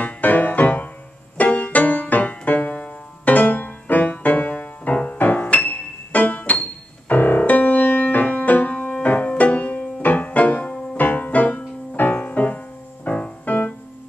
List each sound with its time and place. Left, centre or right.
0.0 s music: left
12.0 s piano: left